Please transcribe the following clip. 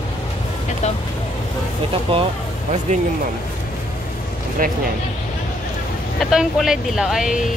Ito. Ito po, pares din yung ma'am. Ang price niyan. Ito yung kulay dilaw ay.